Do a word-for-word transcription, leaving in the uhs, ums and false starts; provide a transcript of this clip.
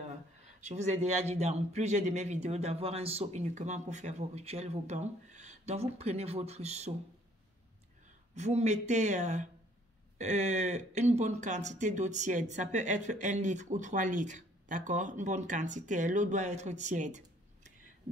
Je vous ai déjà dit dans plusieurs de mes vidéos d'avoir un seau uniquement pour faire vos rituels, vos bains. Donc, vous prenez votre seau. Vous mettez euh, euh, une bonne quantité d'eau tiède. Ça peut être un litre ou trois litres, d'accord? Une bonne quantité. L'eau doit être tiède.